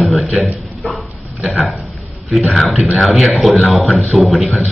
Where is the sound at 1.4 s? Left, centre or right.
Centre.